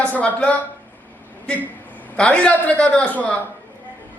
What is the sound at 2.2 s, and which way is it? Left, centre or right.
A man's voice, centre.